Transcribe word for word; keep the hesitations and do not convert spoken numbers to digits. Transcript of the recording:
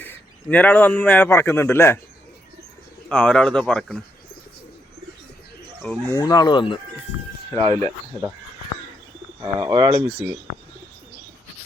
ഇനി ഒരാൾ വന്ന് മേലെ പറക്കുന്നുണ്ട് അല്ലേ? ആ, ഒരാളിതാ പറക്കണ്. അപ്പോൾ മൂന്നാൾ വന്ന് രാവിലെ കേട്ടാ. ഒരാൾ മിസ്സിങ്.